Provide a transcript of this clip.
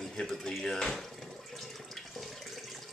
Inhibit the